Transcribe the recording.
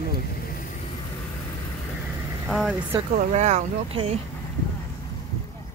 Oh, they circle around. Okay.